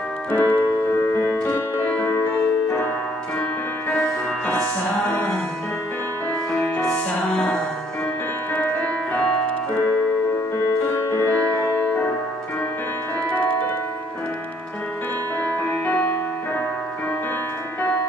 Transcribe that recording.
Of sun, of sun.